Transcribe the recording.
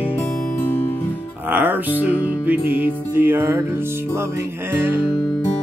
Are soothed beneath the artist's loving hand.